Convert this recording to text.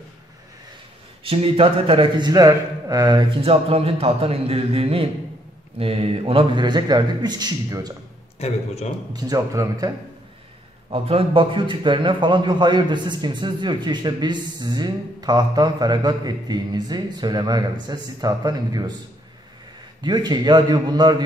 Şimdi İttihat ve Terakkiciler 2. Abdülhamit'in tahttan indirildiğini ona bildireceklerdi. 3 kişi gidiyor hocam. Evet hocam. 2. Abdülhamit'e. Abdülhamit bakıyor tiplerine falan, diyor hayırdır siz kimsiniz? Diyor ki işte biz sizin tahttan feragat ettiğinizi söylemeye geldik. Sizi tahttan indiriyoruz. Diyor ki ya diyor bunlar